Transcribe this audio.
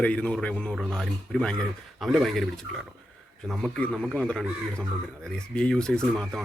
200 രൂപ 300 രൂപ ആരും ഒരു ബാങ്കുകാരും അവന്റെ ബാങ്കുകാർ പിടിച്ചിട്ടില്ല കേട്ടോ. പക്ഷേ നമുക്ക് മാത്രമാണ് ഈ ഒരു സംഭവം വരുന്നത്. അതായത് SBI യൂസേഴ്സിന് മാത്രമാണ്.